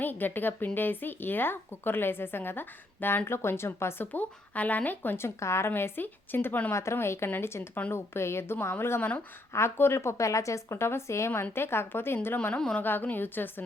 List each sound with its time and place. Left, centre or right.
0.0 s speech: left
3.2 s a woman's voice: left
4.0 s speech: left
5.1 s a woman's voice: left
6.9 s a woman's voice: left
9.0 s speech: left
9.5 s speech: left
9.7 s speech: left
11.5 s speech: left
12.8 s speech: left